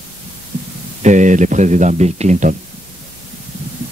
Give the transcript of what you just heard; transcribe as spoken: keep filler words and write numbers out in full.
Et le président Bill Clinton.